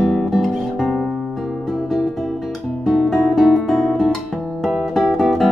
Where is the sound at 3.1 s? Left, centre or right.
Centre.